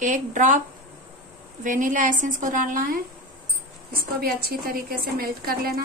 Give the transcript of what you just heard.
एक drop vanilla essence को डालना है। इसको भी अच्छी तरीके से मेल्ट कर लेना।